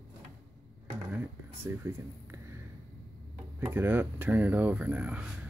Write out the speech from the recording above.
Alright, let's see if we can pick it up, turn it over now.